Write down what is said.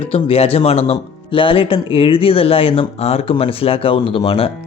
തീർത്തും വ്യാജമാണെന്നും ലാലേട്ടൻ എഴുതിയതല്ല എന്നും ആർക്കും മനസ്സിലാക്കാവുന്നതുമാണ്.